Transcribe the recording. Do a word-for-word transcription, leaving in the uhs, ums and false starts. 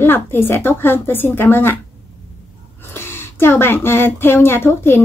Lọc thì sẽ tốt hơn. Tôi xin cảm ơn ạ. Chào bạn, à, theo nhà thuốc thì.